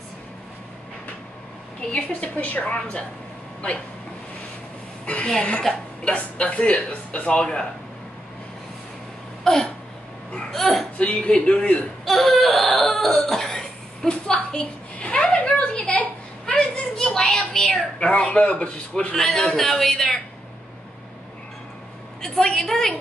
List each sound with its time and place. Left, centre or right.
1.8 s speech: left
5.0 s a woman's voice: left
5.6 s speech: centre
6.1 s speech: left
9.4 s a sound: centre
11.0 s speech: left
12.0 s cough: centre
14.5 s a sound: left
16.4 s children playing: left
17.0 s a sound: centre
17.6 s speech: centre
19.1 s a woman's voice: centre
22.2 s a woman's voice: centre